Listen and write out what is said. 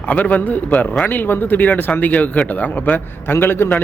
அவர் வந்து இப்போ ரணில் வந்து திடீரென்று சந்திக்க கேட்டதாம். அப்போ தங்களுக்கு.